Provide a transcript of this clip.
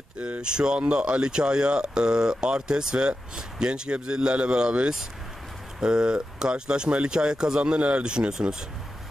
Şu anda Ali Kahya, Artes ve Genç Gebzelilerle beraberiz. Karşılaşma Ali Kahya kazandı. Neler düşünüyorsunuz?